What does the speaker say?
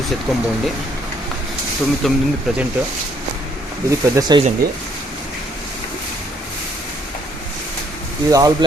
ఎత్తుకొని పోండి. 9 9 ఉంది ప్రజెంట్. ఇది పెద్ద సైజ్ అండి. ఇది ఆల్ బ్లాక్.